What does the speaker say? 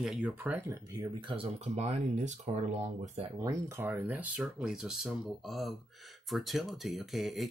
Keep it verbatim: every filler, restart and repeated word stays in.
That you're pregnant here, because I'm combining this card along with that ring card, and that certainly is a symbol of fertility. Okay, it